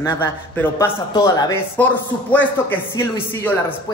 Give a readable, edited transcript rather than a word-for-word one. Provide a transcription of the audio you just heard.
Nada, pero pasa todo a la vez. Por supuesto que sí, Luisillo, la respuesta.